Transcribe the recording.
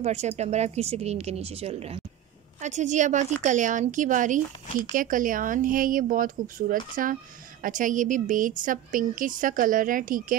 WhatsApp number आपकी screen के नीचे चल रहा है। अच्छा जी, अब आकी कल्याण की बारी, ठीक है। कल्याण है ये बहुत खूबसूरत सा। अच्छा, ये भी बेज सा पिंकिश सा कलर है, ठीक है।